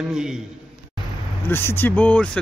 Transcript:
Amis, le City Ball, c'est